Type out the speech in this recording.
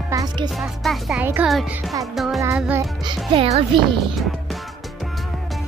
Parce que ça se passe à l'école, pas dans la vraie vie.